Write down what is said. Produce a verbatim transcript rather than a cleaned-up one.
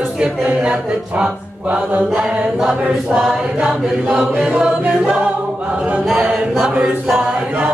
Skipping at the top, while the landlubbers lie down below, below, below. While the landlubbers lie down.